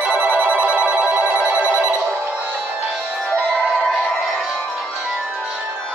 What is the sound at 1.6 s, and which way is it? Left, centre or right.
Telephone bell ringing, left.